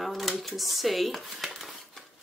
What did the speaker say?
And then you can see.